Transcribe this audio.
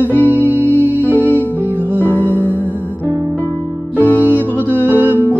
Vivre libre de moi.